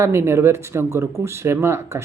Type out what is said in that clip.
నెరవేర్చడం కొరకు శ్రమ.